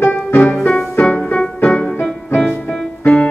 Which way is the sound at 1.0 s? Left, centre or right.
Left.